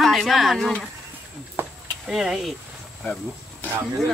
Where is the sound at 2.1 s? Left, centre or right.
Centre.